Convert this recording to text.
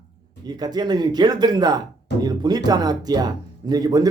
ಈ ಕಥೆಯನ್ನು ನೀನು ಕೇಳಿದ್ರಿಂದ ನೀನು ಪುನೀತನ ಆಗ್ತೀಯ, ನಿನಗೆ ಬಂದಿರ.